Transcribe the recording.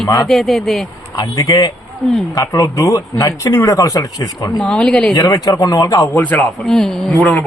అదే అదే అదే. అందుకే కట్టలొద్దు, నచ్చిన video call select చేసుకోండి. మామూలుగా లేదు. 20 చీర కొన్న వాళ్ళకి ఆ హోల్సేల్ ఆఫర్ 300.